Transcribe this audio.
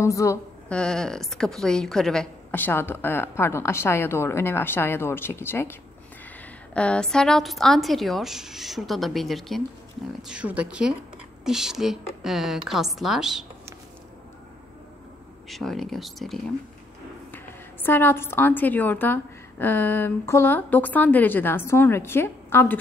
Omzu, skapulayı yukarı ve aşağı, pardon, aşağıya doğru, öne ve aşağıya doğru çekecek. Serratus anterior şurada da belirgin. Evet, şuradaki dişli kaslar. Şöyle göstereyim. Serratus anterior'da kola 90 dereceden sonraki abdüksiyon.